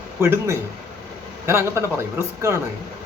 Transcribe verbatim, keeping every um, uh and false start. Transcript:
പെടുന്നേ. ഞാൻ അങ്ങനെ തന്നെ പറയും, റിസ്ക് ആണ്.